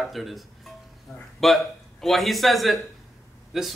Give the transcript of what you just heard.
Chapter it is. But, well, he says it this.